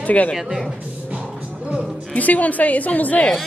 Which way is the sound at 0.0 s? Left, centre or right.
Left.